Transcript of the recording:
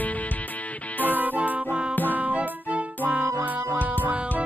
(no speech)